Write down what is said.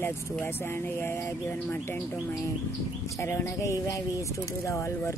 Legs to us, and I have given mutton to my Saravana. Even we used to do the all work.